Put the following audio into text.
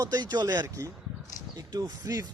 মতোই চলে আর কি, একটু ফ্রি।